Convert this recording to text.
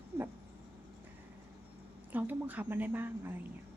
แบบ เราต้องบังคับมันได้บ้างอะไรเงี้ย